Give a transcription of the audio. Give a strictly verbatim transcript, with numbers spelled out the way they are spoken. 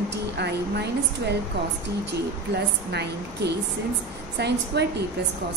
T I minus twelve cos t j plus nine k, since sin square t plus cos.